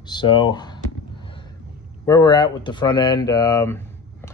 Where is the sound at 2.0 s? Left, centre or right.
Centre.